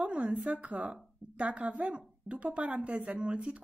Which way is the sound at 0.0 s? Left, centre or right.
Right.